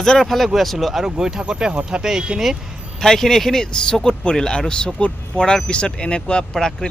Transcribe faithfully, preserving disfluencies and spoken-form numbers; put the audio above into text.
বজাৰৰ ফালে গৈ আছিলোঁ আৰু গৈ থাকোঁতে হঠাতে এইখিনি ঠাইখিনি এইখিনি চকুত পৰিল আৰু চকুত পৰাৰ পিছত এনেকুৱা প্ৰাকৃতিক।